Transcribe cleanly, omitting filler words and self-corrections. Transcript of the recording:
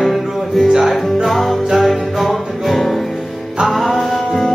มันรวนใจมันร้องใจมันร้องตะโกน